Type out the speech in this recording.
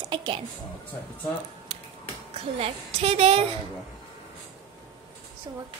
Again. I'll take the top. Collected it. So.